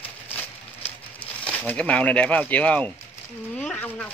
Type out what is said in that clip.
Mà cái màu này đẹp không, chịu không? Ừ, màu nào.